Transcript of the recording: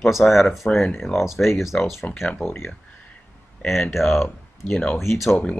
Plus, I had a friend in Las Vegas that was from Cambodia, and he told me.